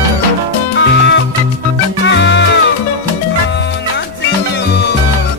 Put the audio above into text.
(no speech)